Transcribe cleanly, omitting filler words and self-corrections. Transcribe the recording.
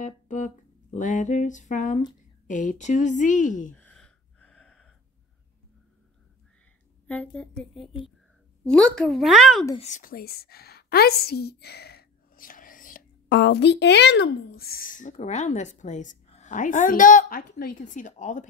Book, letters from A to Z. Look around this place. I see all the animals. Look around this place. I see. No, you can see all the